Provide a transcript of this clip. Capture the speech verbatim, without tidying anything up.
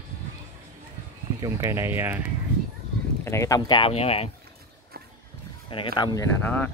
Nói chung cây này, cây này cái tông cao nha các bạn. Cây này cái tông vậy nè nó.